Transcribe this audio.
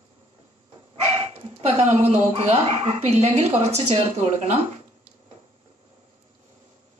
ഉപ്പൊക്കെ നമുക്ക് നോക്കുക, ഉപ്പില്ലെങ്കിൽ കുറച്ച് ചേർത്ത് കൊടുക്കണം.